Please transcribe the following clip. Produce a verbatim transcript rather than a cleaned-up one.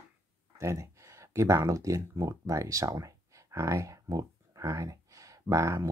Đây này, cái bảng đầu tiên một bảy sáu này, hai một hai này, ba một.